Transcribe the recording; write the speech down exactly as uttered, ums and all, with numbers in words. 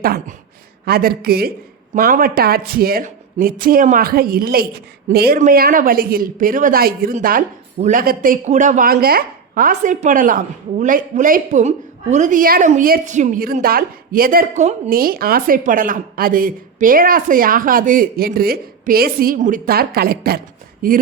கேட்டான். அதற்கு மாவட்ட ஆட்சியர், நிச்சயமாக இல்லை. நேர்மையான வழியில் பெறுவதாய் இருந்தால் உலகத்தை கூட வாங்க ஆசைப்படலாம். உழை உழைப்பும் உறுதியான முயற்சியும் இருந்தால் எதற்கும் நீ ஆசைப்படலாம். அது பேராசையாகாது என்று பேசி முடித்தார் கலெக்டர்.